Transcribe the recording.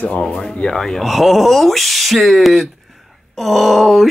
Oh, yeah. Oh shit. Oh.